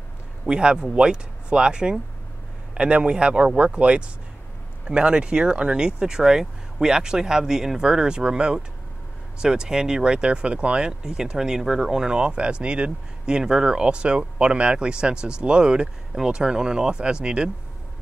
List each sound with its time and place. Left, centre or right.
0.5 s speech: centre